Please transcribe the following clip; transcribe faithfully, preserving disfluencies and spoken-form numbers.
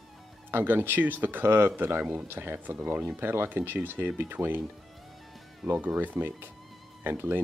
I'm going to choose the curve that I want to have for the volume pedal. I can choose here between logarithmic and linear.